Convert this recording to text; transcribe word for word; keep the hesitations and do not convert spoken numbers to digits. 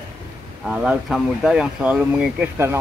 Nah, laut samudra yang selalu mengikis karena.